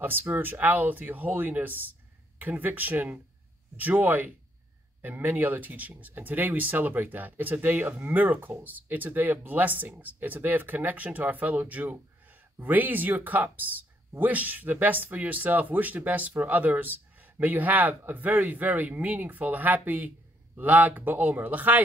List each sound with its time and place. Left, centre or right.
0.0 s speech: right